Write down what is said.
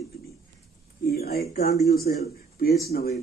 With me. I can't use a purse nowadays.